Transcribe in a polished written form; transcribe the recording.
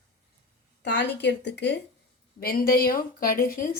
தாளிக்கிறதுக்கு வெந்தயம், கடுகு,